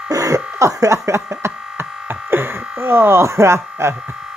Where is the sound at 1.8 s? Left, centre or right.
Right.